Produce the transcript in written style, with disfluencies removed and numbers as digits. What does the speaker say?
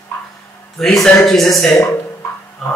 तो यही सारी चीज़ें है।